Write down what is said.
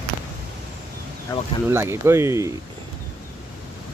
अब खानु लागेकै।